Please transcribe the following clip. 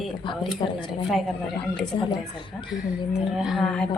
हे करणार आहे, फ्राय करणार आहे अंड्याच्या भाकऱ्यासारखा. की म्हणजे मी तर हा आहे.